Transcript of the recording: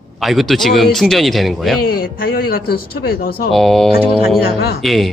아, 이것도 지금 예, 충전이 되는 거예요? 예, 다이어리 같은 수첩에 넣어서 가지고 다니다가 예.